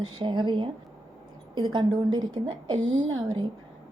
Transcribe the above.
Share ചെയ്യുക. ഇത് കണ്ടുകൊണ്ടിരിക്കുന്ന എല്ലാവരെയും.